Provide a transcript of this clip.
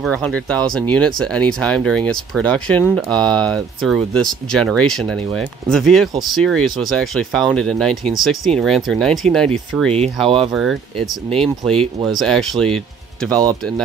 Over 100,000 units at any time during its production, through this generation anyway. The vehicle series was actually founded in 1960 and ran through 1993. However, its nameplate was actually developed in